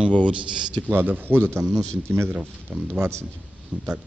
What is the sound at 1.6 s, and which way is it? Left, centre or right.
Speech, centre.